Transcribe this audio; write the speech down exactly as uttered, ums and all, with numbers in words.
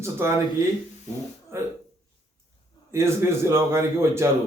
యేసుక్రీస్తు లోకానికి వచ్చారు.